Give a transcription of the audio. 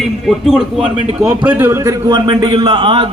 ഒറ്റുകൊടുക്കുവാൻ വേണ്ടി, കോർപ്പറേറ്റ് വൽക്കരിക്കുവാൻ വേണ്ടിയുള്ള ആ.